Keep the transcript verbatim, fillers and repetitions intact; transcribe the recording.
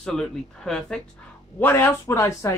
Absolutely perfect. What else would I say?